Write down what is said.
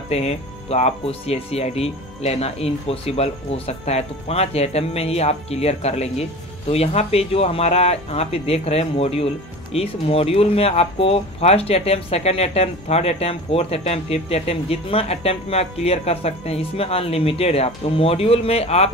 हैं तो आपको CSC ID लेना इम्पॉसिबल हो सकता है। तो 5 अटेम्प्ट में ही आप क्लियर कर लेंगे। तो यहाँ पे जो हमारा यहाँ पे देख रहे हैं मॉड्यूल, इस मॉड्यूल में आपको first attempt, second attempt, third attempt, fourth attempt, fifth attempt, जितना अटेम्प्ट में आप क्लियर कर सकते हैं, इसमें अनलिमिटेड है। आप तो मॉड्यूल में आप।